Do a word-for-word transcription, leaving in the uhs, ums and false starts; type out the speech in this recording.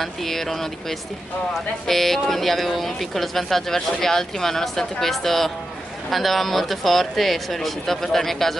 Ero uno di questi e quindi avevo un piccolo svantaggio verso gli altri, ma nonostante questo andava molto forte e sono riuscito a portarmi a casa.